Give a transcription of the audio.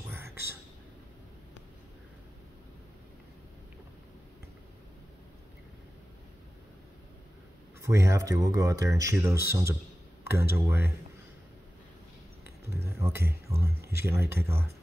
Wax. If we have to, we'll go out there and shoo those sons of guns away. Can't believe that. Okay, hold on. He's getting ready to take off.